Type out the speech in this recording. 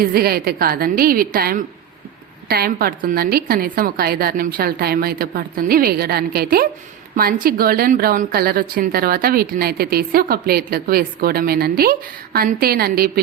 ఈజీగా అయితే కాదండి, ఇవి టైం పడుతుందండి. కనీసం ఒక 5-6 నిమిషాల టైం అయితే పడుతుంది వేగడానికి అయితే. మంచి golden brown colour వచ్చిన తర్వాత వీటిని అయితే తీసి ఒక ప్లేట్లోకి వేసుకోవడమేనండి. అంతేనండి.